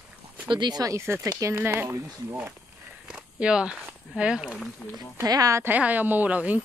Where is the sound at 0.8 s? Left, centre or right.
Right.